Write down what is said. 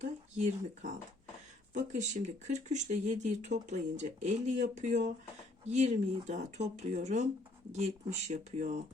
20 kaldı. Bakın şimdi 43 ile 7'yi toplayınca 50 yapıyor. 20'yi daha topluyorum. 70 yapıyor.